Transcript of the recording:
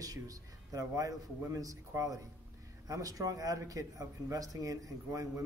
Issues that are vital for women's equality. I'm a strong advocate of investing in and growing women.